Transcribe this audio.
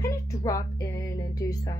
Kind of drop in and do some.